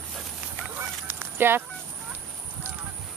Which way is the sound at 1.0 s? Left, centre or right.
Right.